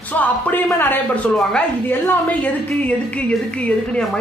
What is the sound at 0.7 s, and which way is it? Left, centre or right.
A woman's voice, left.